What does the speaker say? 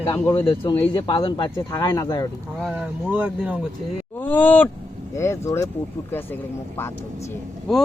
কাম করবে দেখছং, এই যে পাজন পাচ্ছে থাকাই না যায় ওটি। হ্যাঁ, মোরও একদিন অঙ্গ হচ্ছে। উঠ। এ জোরে পুট পুট করে সেগুলো মুখ পাত ধরছে।